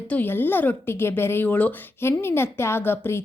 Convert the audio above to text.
ಎಲ್ಲರೊಟ್ಟಿಗೆ ಬೆರೆಯುವಳು. ಹೆಣ್ಣಿನ ತ್ಯಾಗ, ಪ್ರೀತಿ.